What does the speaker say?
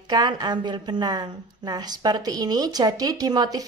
Ambil benang. Nah, seperti ini. Jadi di motif